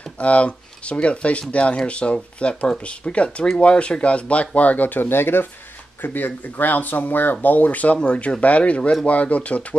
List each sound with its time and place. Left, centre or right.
0.2 s speech: left
6.0 s speech: left
8.0 s speech: left